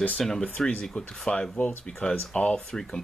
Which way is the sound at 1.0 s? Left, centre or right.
Left.